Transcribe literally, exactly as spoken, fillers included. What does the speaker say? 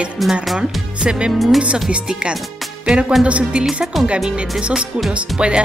Marrón se ve muy sofisticado, pero cuando se utiliza con gabinetes oscuros puede